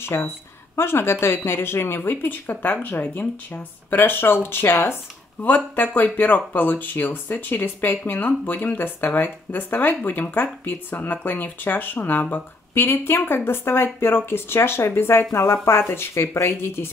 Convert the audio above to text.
час. Можно готовить на режиме выпечка также 1 час. Прошел час. Вот такой пирог получился. Через 5 минут будем доставать. Доставать будем как пиццу, наклонив чашу на бок. Перед тем, как доставать пирог из чаши, обязательно лопаточкой пройдитесь.